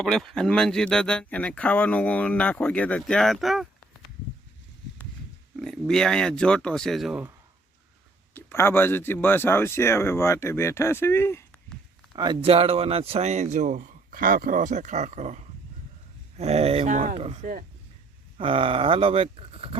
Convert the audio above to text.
આપણે હનુમાનજી દાદા એને ખાવાનું નાખવા ગયા હતા, ત્યાં હતા. ને બે અહીંયા જોટો છે. જો, આ બાજુથી બસ આવશે, હવે વાટે બેઠા છે. આ ઝાડવાના છાંયે જો ખાખરો છે, ખાખરો હે મોટો. હા, હાલો ભાઈ.